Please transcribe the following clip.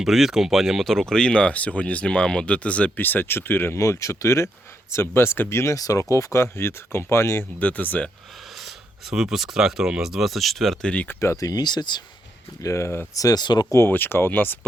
Привіт, компанія Мотор Україна. Сьогодні знімаємо ДТЗ 5404. Це без кабіни, сороковка від компанії ДТЗ. Випуск трактора у нас 24 рік, 5 місяць. Це сороковочка, одна з